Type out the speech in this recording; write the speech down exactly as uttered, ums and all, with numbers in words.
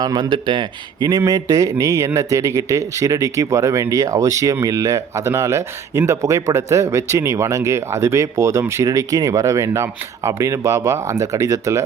நான் வந்துட்டேன், இனிமேட்டு நீ என்னை தேடிக்கிட்டு ஷிரடிக்கு வர வேண்டிய அவசியம் இல்லை. அதனால் இந்த புகைப்படத்தை வச்சு நீ வணங்கு, அதுவே போதும், ஷிரடிக்கு நீ வர வேண்டாம் அப்படின்னு பாபா அந்த கடிதத்தில்.